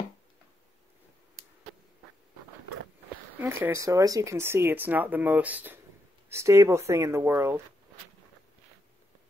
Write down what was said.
Okay, so as you can see, it's not the most stable thing in the world.